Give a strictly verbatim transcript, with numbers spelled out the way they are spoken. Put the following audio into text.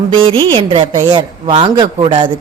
சோம்பேறி என்ற பெயர் வாங்கக்கூடாது.